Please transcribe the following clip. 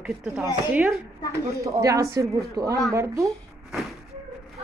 كتة عصير. برتقال. دي عصير برتقال برضو.